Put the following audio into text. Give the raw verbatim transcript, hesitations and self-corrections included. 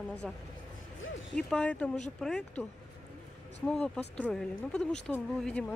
Назад. И по этому же проекту снова построили. Ну, потому что он был, видимо,